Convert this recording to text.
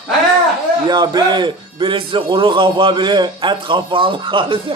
Ya birisi kuru kafa, biri et kafa.